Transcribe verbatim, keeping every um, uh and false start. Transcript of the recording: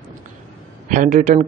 Hand written.